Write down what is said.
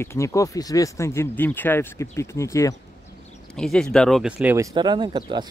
Пикников, известные димчаевские пикники. И здесь дорога с левой стороны,